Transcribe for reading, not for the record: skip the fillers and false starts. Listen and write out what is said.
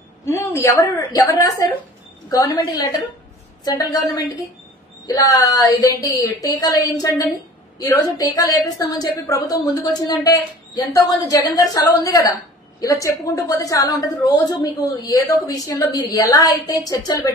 ఎవరు రాశారు government letter central government కి ఇలా ఇదేంటి టీకాలు వేయించండి అని? ఈ రోజు టీకాలు వేపిస్తామని చెప్పి ప్రభుత్వం ముందుకు వచ్చిందంటే ఎంతో కొంత జగన్ గారు చలవ ఉంది కదా. ఇలా చెప్పుకుంటూ పోతే చాలా ఉంటది. రోజు మీకు ఏదో ఒక విషయంలో మీరు ఎలా అయితే చర్చలు